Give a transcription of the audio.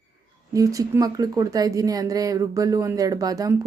ನೀವು ಚಿಕ್ಕ ಮಕ್ಳಿಗೆ ಕೊಡ್ತಾ ಇದ್ದೀನಿ ಅಂದರೆ ರುಬ್ಬಲು ಒಂದೆರಡು ಬಾದಾಮ್.